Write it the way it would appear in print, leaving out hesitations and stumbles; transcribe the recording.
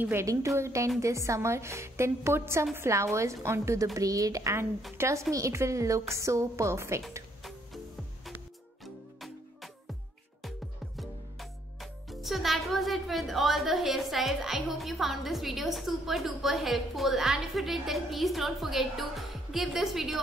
Wedding to attend this summer, then put some flowers onto the braid and trust me, it will look so perfect. So that was it with all the hairstyles. I hope you found this video super duper helpful, and if you did, then please don't forget to give this video